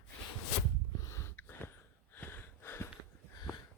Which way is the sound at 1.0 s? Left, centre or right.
Left.